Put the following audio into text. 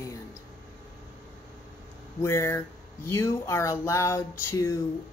Where you are allowed to